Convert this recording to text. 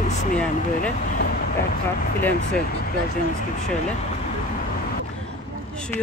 İsmi yani böyle. Berkar Flemsö gördüğünüz gibi şöyle. Şu.